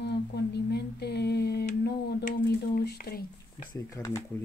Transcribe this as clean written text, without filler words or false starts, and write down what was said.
Condimente 9 2023. Cum să iei carne cu